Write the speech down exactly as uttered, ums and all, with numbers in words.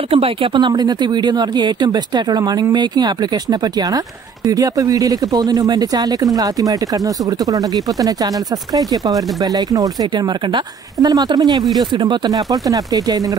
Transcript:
Welcome back. അപ്പോൾ നമ്മുടെ ഇന്നത്തെ വീഡിയോ എന്ന് പറഞ്ഞാൽ ഏറ്റവും ബെസ്റ്റ് ആയിട്ടുള്ള മണി മേക്കിംഗ് ആപ്ലിക്കേഷനെ പറ്റിയാണ് വീഡിയോ. അപ്പോൾ വീഡിയോയിലേക്ക് പോകുന്നതിന് മുമ്പ് എന്റെ ചാനലിലേക്ക് നിങ്ങൾ ആദ്യമായിട്ട് കടന്ന സുഹൃത്തുക്കളുണ്ടെങ്കിൽ ഇപ്പോൾ തന്നെ ചാനൽ സബ്സ്ക്രൈബ് ചെയ്യുമ്പോൾ വരുന്ന bell icon all set ചെയ്യാൻ മറക്കണ്ട. എന്നാൽ മാത്രമേ ഞാൻ വീഡിയോസ് ഇടുമ്പോൾ തന്നെ അപ്പോൾ തന്നെ അപ്ഡേറ്റ് ആയി നിങ്ങളുടെ